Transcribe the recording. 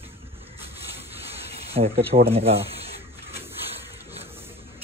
इसको छोड़ने का।